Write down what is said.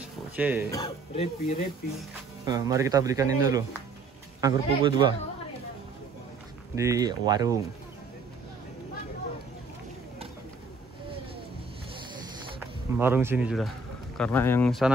C. Repi, repi. Nah, mari kita belikan ini dulu. Anggur pupu 2 di warung. Warung sini sudah. Karena yang sana.